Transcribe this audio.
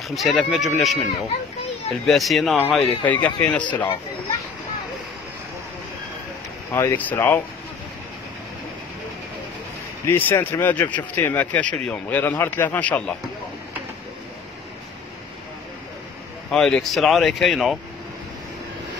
5000 ما جبناش منه. الباسينه هاي لك، هاي كاع كاينه السلعة، هاي لك السلعة. les cintres ما جبتش أختي، ما كاش اليوم، غير نهار ثلاثة ان شاء الله. هاي لك السلعة راهي كاينه.